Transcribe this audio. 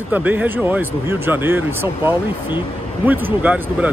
E também regiões do Rio de Janeiro, em São Paulo, enfim, muitos lugares do Brasil.